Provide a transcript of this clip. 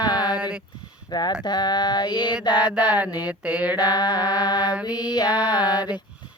રે. રાધાએ દાદાને તેડાવ્યા રે.